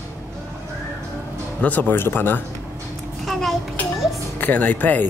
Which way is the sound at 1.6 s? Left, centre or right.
Left.